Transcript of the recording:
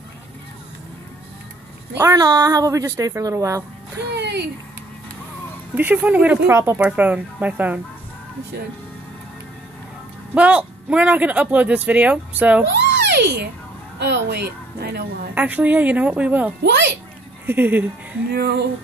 Or not, how about we just stay for a little while? Yay! We should find a way to prop up our phone. My phone. We should. Well, we're not going to upload this video, so... Why? Oh, wait. I know why. Actually, yeah, you know what? We will. What? No.